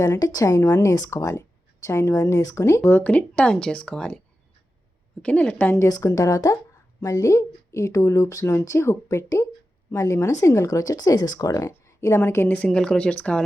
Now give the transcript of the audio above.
చేయాలంటే చైన్ 1 వేసుకోవాలి. చైన్ 1 వేసుకుని వర్క్ని టర్న్ చేసుకోవాలి. ఓకేనా? ఇలా టర్న్ చేసుకున్న తర్వాత మళ్ళీ ఈ 2 లూప్స్లోంచి హుక్ పెట్టి మళ్ళీ మనం సింగిల్ క్రోచెట్స్ వేసేసుకోవడమే. ఇలా మనకి ఎన్ని సింగిల్ క్రోచెట్స్ కావాలంటే.